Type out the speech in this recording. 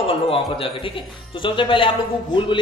कर लो वहां पर जाके, ठीक है। तो सबसे पहले आप लोग को भूल।